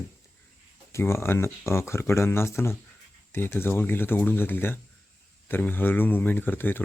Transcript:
किंवा अन्न, खरकट अन्न असतं ना, ते इथं जवळ गेलं तर उडून जातील त्या. तर मी हळूहळू मुवमेंट करतो आहे.